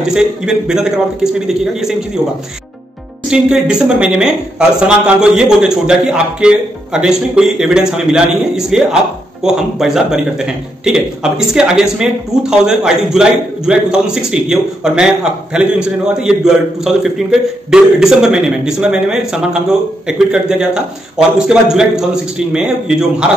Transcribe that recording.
जैसे इवन वेदांत अग्रवाल के केस में भी देखिएगा ये सेम चीज ही होगा। 16 के दिसंबर महीने में सलमान खान को ये बोल के छोड़ दिया कि आपके अगेंस्ट में कोई एविडेंस हमें मिला नहीं है, इसलिए आपको हम बाइज्जत बरी करते हैं, ठीक है। अब इसके अगेंस्ट में 2000 I think जुलाई 2016 ये, और मैं पहले जो इंसिडेंट हुआ था ये 2015 के दिसंबर महीने में सलमान खान को एक्विट कर दिया गया था। और उसके बाद जुलाई 2016 में ये जो महाराष्ट्र